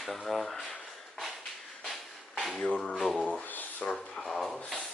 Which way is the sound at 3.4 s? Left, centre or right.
Left.